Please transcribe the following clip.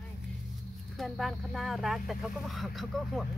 เพื่อนบ้านเขาน่ารัก แต่เขาก็บอกเขาก็ห่วง